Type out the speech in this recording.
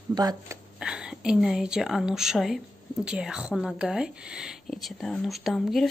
Баъд ина иҷа Анушай, иҷа як хонагай, иҷада Ануш дам гирифт.